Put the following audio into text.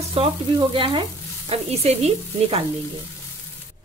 Soft भी हो गया है। अब इसे भी निकाल लेंगे।